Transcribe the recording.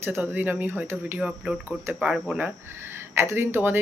ততদিন আমি হয়তো ভিডিও আপলোড করতে পারবো না। এতদিন তোমাদের।